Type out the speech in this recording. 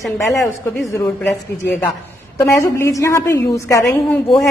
Bell है उसको भी जरूर प्रेस कीजिएगा। तो मैं जो ब्लीच यहाँ पे यूज कर रही हूँ वो है।